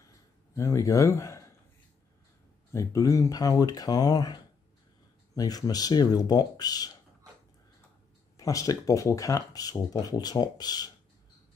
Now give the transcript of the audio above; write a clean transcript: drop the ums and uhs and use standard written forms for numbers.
There we go. A balloon powered car made from a cereal box, plastic bottle caps or bottle tops,